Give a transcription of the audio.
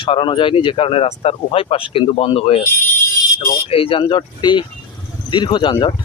সরানো যায়নি, যে কারণে রাস্তার উভয় পাশ কিন্তু বন্ধ হয়ে আছে এবং এই যানজটটি দীর্ঘ যানজট।